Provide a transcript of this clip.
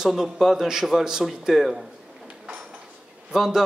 Sonne au pas d'un cheval solitaire. Vanda.